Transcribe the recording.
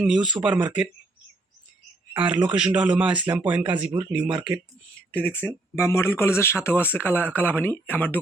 New super market, আর লোকেশনটা হলো মা ইসলাম point, Kazipur new market. তো দেখছেন, বা মডেল কলেজের সাথেও আছে কালাপানি আমার।